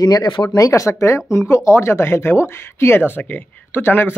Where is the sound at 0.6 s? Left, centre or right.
Left.